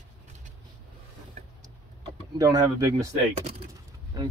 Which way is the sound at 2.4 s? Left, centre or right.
Centre.